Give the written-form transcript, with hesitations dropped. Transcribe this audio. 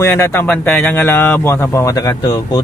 Yang datang pantai janganlah buang sampah mata kata.